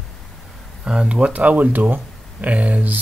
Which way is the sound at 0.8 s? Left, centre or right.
Right.